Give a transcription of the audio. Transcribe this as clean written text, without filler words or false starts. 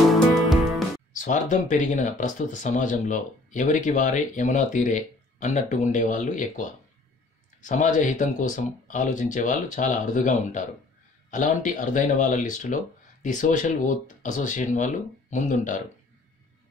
స్వార్థం పెరిగిన ప్రస్తుత సమాజంలో ఎవరికి వారే యమునా తీరే అన్నట్టు ఉండేవాళ్ళు ఎక్కువ. సమాజ హితం కోసం ఆలోచించే వాళ్ళు చాలా అరుదుగా ఉంటారు. అలాంటి అరుదైన వాళ్ళ లిస్టులో the social oath association వాళ్ళు ముందుంటారు.